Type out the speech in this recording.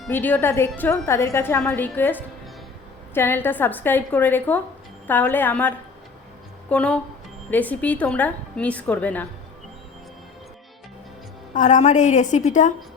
ভিডিওটা দেখছো তাদের কাছে আমার রিকোয়েস্ট, চ্যানেলটা সাবস্ক্রাইব করে রেখো, তাহলে আমার কোনো রেসিপি তোমরা মিস করবে না। আর আমার এই রেসিপিটা